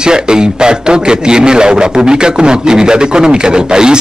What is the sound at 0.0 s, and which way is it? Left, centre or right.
A man's voice, right.